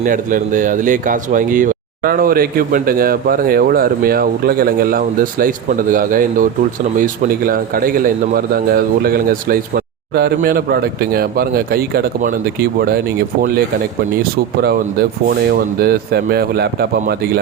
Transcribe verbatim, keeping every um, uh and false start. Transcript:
இடத்துல இருந்து அதுலேயே காசு வாங்கி ஒரு எக்யூப்மெண்ட்டுங்க. பாருங்கள், எவ்வளோ அருமையாக உருளைக்கிழங்கெல்லாம் வந்து ஸ்லைஸ் பண்ணுறதுக்காக இந்த ஒரு டூல்ஸை நம்ம யூஸ் பண்ணிக்கலாம். கடைகளில் இந்த மாதிரி தாங்க உருளைக்கிழங்கை ஸ்லைஸ் பண்ண ஒரு அருமையான ப்ராடக்ட்டுங்க. பாருங்கள், கைக்கு அடக்கமான இந்த கீபோர்டை நீங்கள் ஃபோன்லேயே கனெக்ட் பண்ணி சூப்பராக வந்து ஃபோனையும் வந்து செம்மையாக லேப்டாப்பாக மாற்றிக்கலாம்.